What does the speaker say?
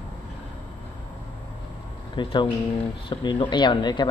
Cây thông sắp đi Noel đấy các.